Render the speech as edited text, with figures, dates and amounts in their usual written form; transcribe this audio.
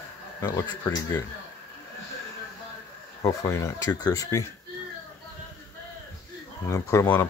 That looks pretty good. Hopefully not too crispy. And then put them on a